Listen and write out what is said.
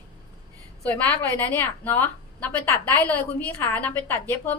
สวยมากเลยนะเนี่ยเนาะนำไปตัดได้เลยคุณพี่ขานำไปตัดเย็บเพิ่ม